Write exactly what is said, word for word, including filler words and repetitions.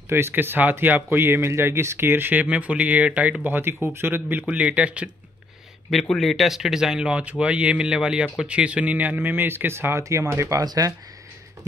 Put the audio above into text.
तो इसके साथ ही आपको ये मिल जाएगी स्क्वेयर शेप में, fully air tight, बहुत ही खूबसूरत, बिल्कुल लेटेस्ट बिल्कुल latest design launch हुआ। ये मिलने वाली है आपको छः सौ निन्यानवे में। इसके साथ ही हमारे पास है।